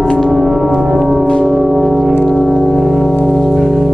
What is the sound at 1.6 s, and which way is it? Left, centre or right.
Music, centre.